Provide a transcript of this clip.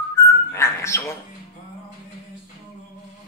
Parole solo.